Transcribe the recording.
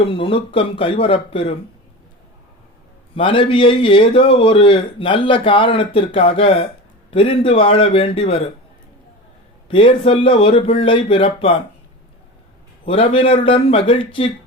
நுணுக்கம் கைவரப்பெறும். மனைவியை ஏதோ ஒரு நல்ல காரணத்திற்காக பிரிந்து வாழ வேண்டி வரும். பேர் சொல்ல ஒரு பிள்ளை பிறப்பான். உறவினருடன் மகிழ்ச்சி.